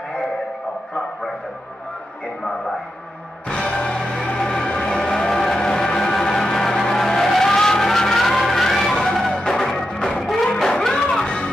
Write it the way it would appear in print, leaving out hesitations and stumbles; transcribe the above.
Had a flop record in my life.